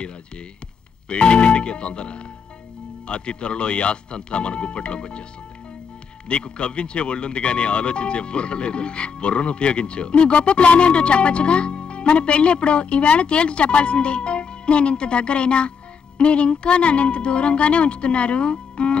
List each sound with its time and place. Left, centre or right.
1.0 s speech: left
6.2 s speech: left